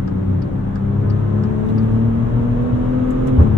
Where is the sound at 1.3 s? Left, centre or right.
Left.